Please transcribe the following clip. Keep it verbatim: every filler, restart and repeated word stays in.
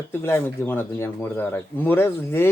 ব্যক্তিগুলো আমি দিব না দুনিয়া মরে যাওয়ার আগে, মরে যে।